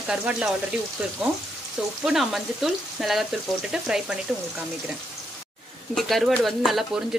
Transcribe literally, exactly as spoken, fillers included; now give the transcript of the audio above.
கருவாடில் already உப்பு இருக்கும். So உப்பு நான் மஞ்சத்தூள் மிளகாத்தூள் போட்டுட்டு ஃப்ரை பண்ணிவிட்டு உங்களுக்கு காமிக்கிறேன். இங்கே கருவாடு வந்து நல்லா பொரிஞ்சு.